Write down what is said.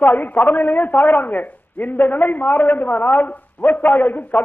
கடனிலேயே சாகிறாங்க. இந்த நிலை மாற வேண்டுமானால் விவசாயிகளுக்கு.